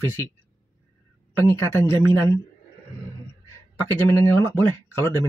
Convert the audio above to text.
Revisi. Pengikatan jaminan, pakai jaminan yang lama boleh kalau.